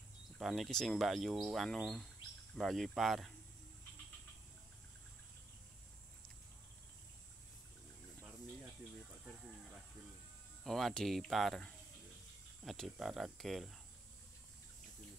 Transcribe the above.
Ipar niki sing Mbak Yu anu, Mbak Yu ipar. Ipar niki adine Pak Dar sing ragil. Oh, adi ipar. Adi ipar ragil. Adine.